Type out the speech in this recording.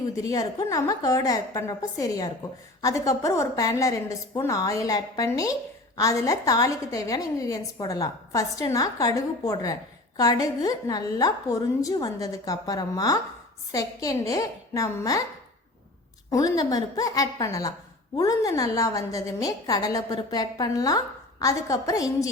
உதிரியாக இருக்கும். நம்ம கர்டு ஆட் பண்ணுறப்போ சரியாக இருக்கும். அதுக்கப்புறம் ஒரு பேனில் 2 spoon oil add பண்ணி அதில் தாளிக்கு தேவையான இன்க்ரீடியன்ஸ் போடலாம். ஃபஸ்ட்டு நான் கடுகு போடுறேன். கடுகு நல்லா பொரிஞ்சு வந்ததுக்கு அப்புறமா செகண்டு நம்ம உளுந்த பருப்பு ஆட் பண்ணலாம். உளுந்து நல்லா வந்ததுமே கடலை பருப்பு ஆட் பண்ணலாம். அதுக்கப்புறம் இஞ்சி.